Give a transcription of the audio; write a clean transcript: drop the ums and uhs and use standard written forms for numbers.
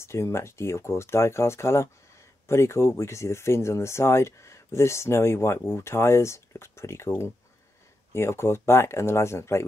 To match the, of course, diecast colour. Pretty cool. We can see the fins on the side with the snowy white wall tyres. Looks pretty cool. The, of course, back and the license plate.